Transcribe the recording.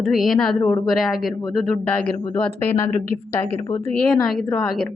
ಏನಾದರೂ ಉಡುಗೊರೆ ಆಗಿರ್ಬೋದು, ದುಡ್ಡಾಗಿರ್ಬೋದು, ಅಥವಾ ಏನಾದರೂ ಗಿಫ್ಟ್ ಆಗಿರ್ಬೋದು, ಏನಾಗಿದ್ರೂ ಆಗಿರ್ಬೋದು.